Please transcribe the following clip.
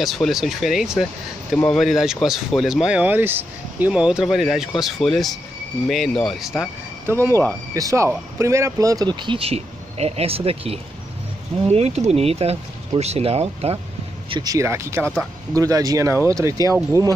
As folhas são diferentes, né? Tem uma variedade com as folhas maiores e uma outra variedade com as folhas menores, tá? Então vamos lá. Pessoal, a primeira planta do kit é essa daqui. Muito bonita, por sinal, tá? Deixa eu tirar aqui que ela tá grudadinha na outra e tem alguma.